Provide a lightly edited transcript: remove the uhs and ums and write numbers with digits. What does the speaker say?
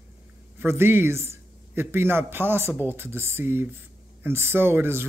For these it be not possible to deceive, and so it is